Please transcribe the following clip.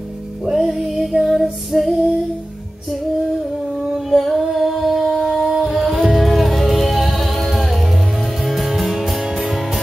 Where you gonna sleep tonight?